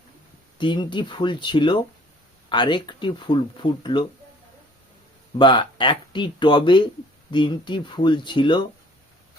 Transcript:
তিনটি ফুল ছিল, আরেকটি ফুল ফুটলো, বা একটি টবে তিনটি ফুল ছিল।